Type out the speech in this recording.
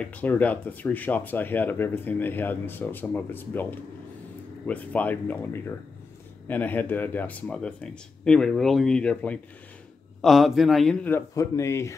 Cleared out the three shops I had of everything they had, and so some of it's built with 5mm, and I had to adapt some other things. Anyway, really neat airplane. Then I ended up putting a